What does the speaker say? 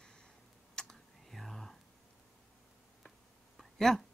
Yeah. Yeah.